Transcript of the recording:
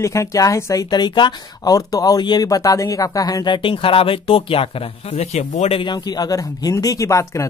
लिखें, क्या है सही तरीका, और तो और ये भी बता देंगे कि आपका हैंडराइटिंग खराब है तो क्या करें। देखिए बोर्ड एग्जाम की अगर हम हिंदी की बात करें।